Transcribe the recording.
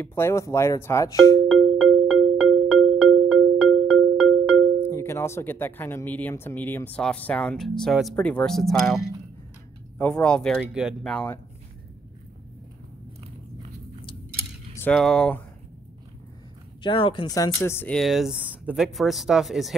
You play with lighter touch, you can also get that kind of medium to medium soft sound, so it's pretty versatile. Overall, very good mallet. So, general consensus is the Vic Firth stuff is hit.